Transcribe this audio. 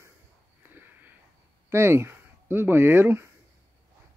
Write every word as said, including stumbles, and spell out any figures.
Tem um banheiro.